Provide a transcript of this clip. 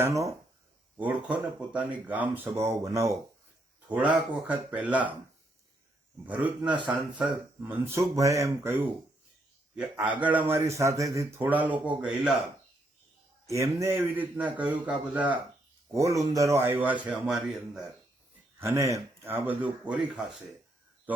જાનો, ઓળખો ને પોતાની ગામ સભાઓ બનાવો. થોડાક વખત પહેલા ભરૂચના સાંસદ મનસુખભાઈએ એમ કહ્યું કે આગળ અમારી સાથેથી થોડા લોકો ગયેલા, એમને એવી રીતના કહ્યું કે આ બધા કોલ ઉંદરો આવ્યા છે અમારી અંદર અને આ બધું કોરી ખાશે. તો